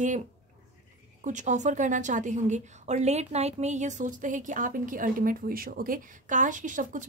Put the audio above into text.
ये कुछ ऑफर करना चाहते होंगे और लेट नाइट में ये सोचते हैं कि आप इनकी अल्टीमेट विश हो। ओके, काश कि सब कुछ।